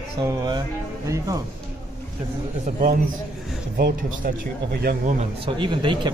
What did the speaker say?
So there you go. It's a bronze votive statue of a young woman. So even they kept.